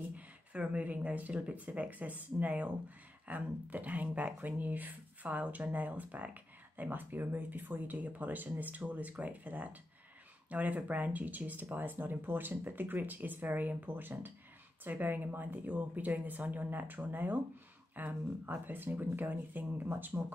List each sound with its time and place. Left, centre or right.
0.1 s speech: right